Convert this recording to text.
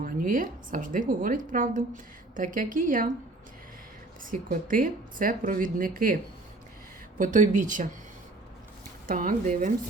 Обманює, завжди говорить правду, так як і я. Всі коти — це провідники потойбіччя. Так, дивимось.